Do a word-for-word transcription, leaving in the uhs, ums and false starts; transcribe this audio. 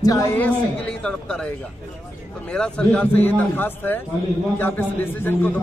चाहे I A S के लिए ही तड़पता रहेगा। तो मेरा सरकार से ये दरखास्त है कि आप इस डिसीजन को।